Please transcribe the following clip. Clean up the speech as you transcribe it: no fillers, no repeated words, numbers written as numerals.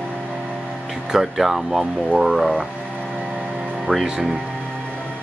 To cut down one more reason.